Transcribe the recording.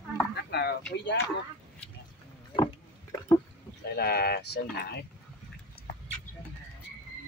Rất là quý giá luôn. Đây là Sơn Hải.